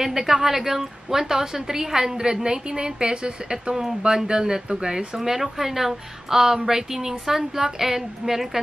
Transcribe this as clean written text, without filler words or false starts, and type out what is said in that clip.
And nagkakahalagang 1,399 pesos itong bundle na to, guys. So, meron ka ng brightening sunblock and meron ka